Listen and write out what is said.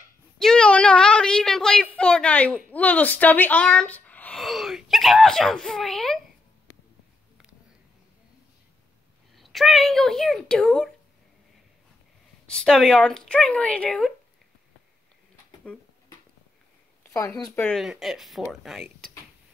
You don't know how to even play Fortnite, little stubby arms. You can watch your friend. Triangle here, dude. Stubby arms, triangle here, dude. Fine, who's better than at Fortnite?